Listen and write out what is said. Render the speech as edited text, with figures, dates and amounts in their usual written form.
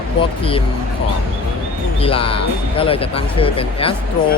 พวกทีมของ กีฬาก็เลยจะตั้งชื่อเป็น Astro.